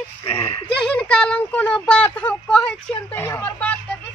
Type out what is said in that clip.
जे हिनका लग कोनो बात हम कहै छियनि तऽ ई हमर बात के।